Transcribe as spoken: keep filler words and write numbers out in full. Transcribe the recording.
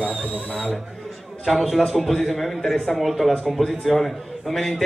Normale. Diciamo sulla scomposizione, a me interessa molto la scomposizione, non me ne intendo.